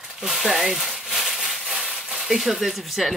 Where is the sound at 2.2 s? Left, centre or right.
Centre.